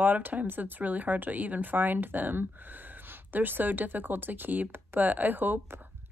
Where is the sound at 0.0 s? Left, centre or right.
Right.